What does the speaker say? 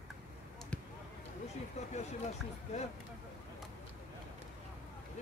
Rusin wtapia się na szóstkę.